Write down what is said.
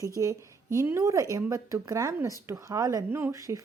280 ಗ್ರಾಂನಷ್ಟು ಹಾಲನ್ನು.